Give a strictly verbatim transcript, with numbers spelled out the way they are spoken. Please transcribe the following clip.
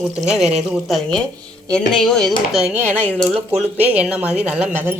ஊற்றுங்க, வேறு எதுவும் ஊற்றாதீங்க. எண்ணெயோ எதுவும் ஊற்றாதீங்க. ஏன்னா இதில் உள்ள கொழுப்பே எண்ணெய் மாதிரி நல்லா மிதந்து.